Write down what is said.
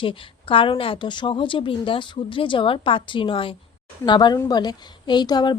কারণ এত সহজে বৃন্দা শুধরে যাওয়ার পাত্রী নয়। নবারুণ বলে, এই তো আবার।